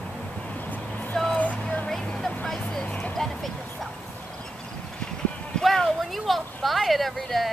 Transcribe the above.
So you're raising the prices to benefit yourself. Well, when you walk by it every day.